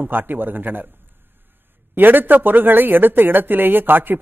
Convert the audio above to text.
காட்டி வருகின்றனர். எடுத்த பொருள்களை எடுத்த இடத்திலேயே காட்சி.